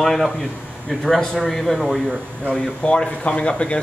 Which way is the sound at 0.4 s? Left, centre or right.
Centre.